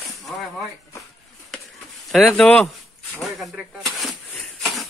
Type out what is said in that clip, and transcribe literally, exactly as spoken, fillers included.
Hoi hoi. Saya tu. Hoi contractor.